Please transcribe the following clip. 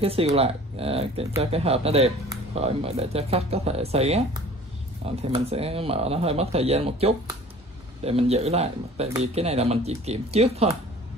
Cái seal lại cho cái hộp nó đẹp, khỏi để cho khách có thể xé. Thì mình sẽ mở nó hơi mất thời gian một chút để mình giữ lại, tại vì cái này là mình chỉ kiểm trước thôi.